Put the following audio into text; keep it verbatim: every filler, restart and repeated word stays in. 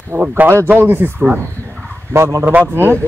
আবার গায়ে জল দিছিস তুই। বাদ মালটা বাদ।